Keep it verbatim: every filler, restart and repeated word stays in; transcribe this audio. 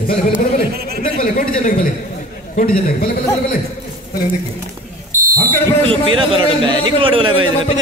ಬಲೆ ಬಲೆ ಬಲೆ ಬಲೆ ಇದಕ್ಕೆ ಬಲೆ ಕೋಟಿ ಚೆನ್ನಾಗಿ ಬಲೆ ಕೋಟಿ ಚೆನ್ನಾಗಿ ಬಲೆ ಬಲೆ ಬಲೆ ಬಲೆ ಬಲೆ ಒಂದಕ್ಕೆ. ನಿಕುಲು ಪಿರ ಬರೋಡು ನಿಕುಲು ಅಡುವಲೆ ಬೈದಿನ.